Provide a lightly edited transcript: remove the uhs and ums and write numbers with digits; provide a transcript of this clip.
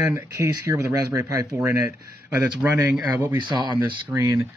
Case here with a Raspberry Pi 4 in it that's running what we saw on this screen.